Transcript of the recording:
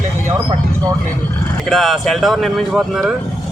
ఎవరు పట్టించుకోవట్లేదు. ఇక్కడ సెల్ టవర్ నిర్మించబోతున్నారు.